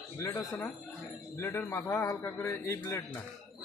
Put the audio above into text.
Blade আছে না, ব্লেডের মাথা হালকা করে, এই ব্লেড না।